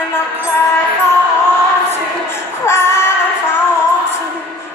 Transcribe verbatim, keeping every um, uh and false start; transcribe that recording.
I cry if I want to, cry if I want to.